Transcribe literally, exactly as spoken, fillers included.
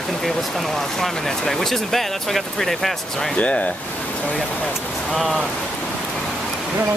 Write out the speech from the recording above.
Gonna be able to spend a lot of time in there today, which isn't bad. That's why I got the three-day passes, right? Yeah. So we got the passes. Uh, we don't know.